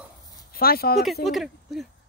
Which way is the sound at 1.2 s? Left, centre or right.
Centre.